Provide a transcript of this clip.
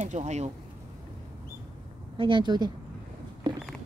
にゃんちおはよう。はい、にゃんちおいで。